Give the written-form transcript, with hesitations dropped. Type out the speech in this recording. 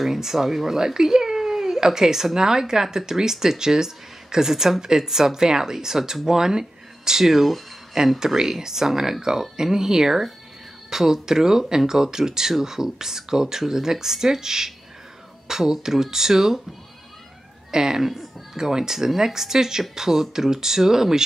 So we were like, yay! Okay, so now I got the 3 stitches because it's a valley. So it's 1, 2, and 3. So I'm going to go in here, pull through, and go through 2 hoops. Go through the next stitch, pull through 2, and go into the next stitch, pull through 2, and we